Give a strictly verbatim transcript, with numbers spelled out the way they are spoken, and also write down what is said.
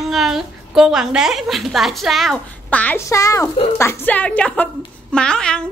Cô hoàng đế mà tại sao? Tại sao? Tại sao cho Mão ăn?